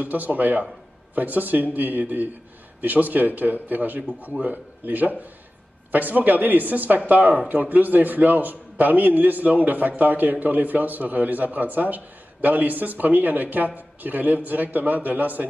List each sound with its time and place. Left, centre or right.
0.0 s a man's voice: right